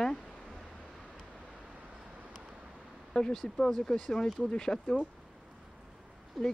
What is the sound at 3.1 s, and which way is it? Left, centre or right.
Speech, centre.